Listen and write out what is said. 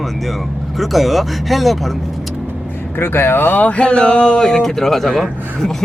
안 돼요. 그럴까요? Hello 발음. 그럴까요? Hello 이렇게 들어가자고?